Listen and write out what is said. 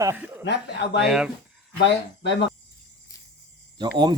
นัดไปเอาใบ ครับ ใบมะ จะอม